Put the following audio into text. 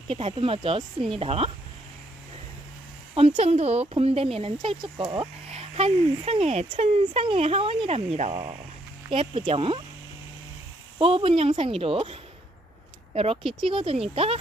이렇게 다듬어졌습니다. 엄청도 봄 되면은 철쭉꽃 한상의 천상의 하원이랍니다. 예쁘죠? 5분 영상으로 이렇게 찍어두니까.